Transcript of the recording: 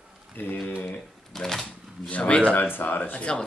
E beh, bisogna alzare, sì. Alziamo.